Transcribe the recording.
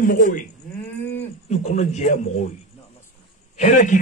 Mɔgɔw ye, i kɔnɔ jɛya mɔgɔw ye, hɛrɛ k'i.